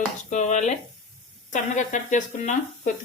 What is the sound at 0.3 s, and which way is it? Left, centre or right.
Speech, left.